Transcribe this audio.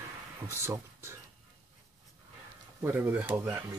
of salt. Whatever the hell that means.